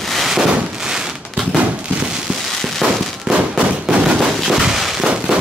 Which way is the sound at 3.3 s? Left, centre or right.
Right.